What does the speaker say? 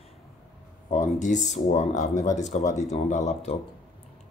On this one, I've never discovered it on that laptop.